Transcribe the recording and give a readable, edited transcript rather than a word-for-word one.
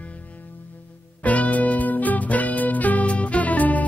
(no speech)